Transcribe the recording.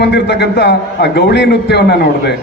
ಹೊಂದಿರತಕ್ಕಂಥ ಆ ಗೌಳಿ ನೃತ್ಯವನ್ನ ನೋಡಿದೆ.